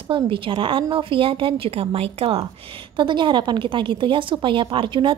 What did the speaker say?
Pembicaraan Novia dan juga Michael. Tentunya harapan kita gitu ya, supaya Pak Arjuna.